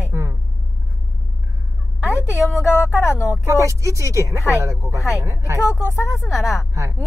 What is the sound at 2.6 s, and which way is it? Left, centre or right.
Speech, left.